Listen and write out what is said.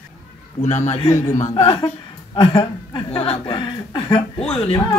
Una majungu mangapi? Umeona bwana, huyu ni mtu.